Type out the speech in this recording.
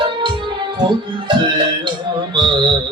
পথ যে আমার।